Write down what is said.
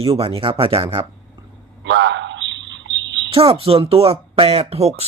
อยู่บ้านนี้ครับพระอาจารย์ครับ ว่า ชอบส่วนตัว8 6